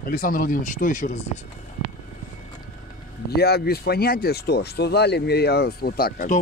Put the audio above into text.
Александр Владимирович, что еще раз здесь? Я без понятия, что дали мне, я вот так. Кто